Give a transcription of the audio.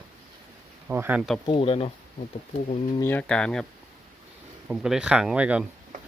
เอาหันตัวผู้แล้วเนาะ ตัวผู้มันมีอาการครับ ผมก็เลยขังไว้ก่อน